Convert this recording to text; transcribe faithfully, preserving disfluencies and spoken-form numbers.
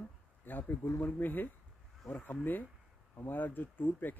यहाँ पे गुलमर्ग में है और हमने हमारा जो टूर पैकेज।